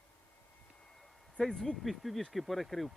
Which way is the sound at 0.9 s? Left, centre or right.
Centre.